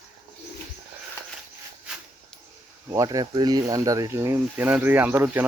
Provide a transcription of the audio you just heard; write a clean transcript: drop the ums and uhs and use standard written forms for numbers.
Water Apple అంటారు వీటిని. తినండి అందరూ తిన.